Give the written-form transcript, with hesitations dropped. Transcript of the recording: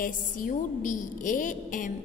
SUDAM.